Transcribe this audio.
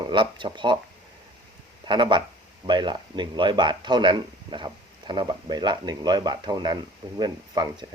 รับเฉพาะ ธนบัตรใบละ 100 บาทเท่านั้นนะครับ ธนบัตรใบละ 100 บาทเท่านั้น เพื่อนๆฟัง